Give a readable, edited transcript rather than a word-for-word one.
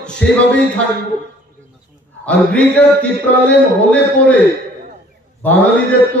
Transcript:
সেইভাবেই থাকবো। আর গ্রেটার তিপ্রাল্যান্ড হলে পরে বাঙালিদের তো